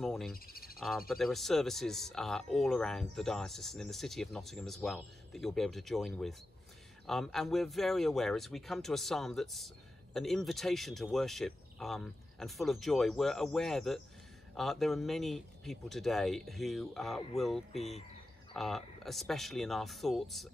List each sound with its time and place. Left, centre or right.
0.0 s speech: centre
0.3 s speech: left
0.7 s speech: centre